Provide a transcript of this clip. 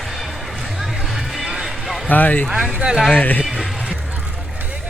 Hi. Hi.